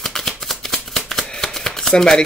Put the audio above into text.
Somebody